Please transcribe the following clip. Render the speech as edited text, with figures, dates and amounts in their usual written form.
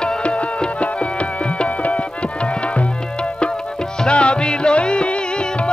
ساوی لوئی۔